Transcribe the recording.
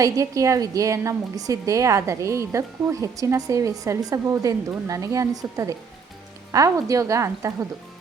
ವೈದ್ಯಕೀಯ ವಿದ್ಯೆಯನ್ನು ಮುಗಿಸಿದ್ದೇ ಆದರೆ ಇದಕ್ಕೂ ಹೆಚ್ಚಿನ ಸೇವೆ ಸಲ್ಲಿಸಬಹುದೆಂದು ನನಗೆ ಅನಿಸುತ್ತದೆ. ಆ ಉದ್ಯೋಗ ಅಂತಹುದು.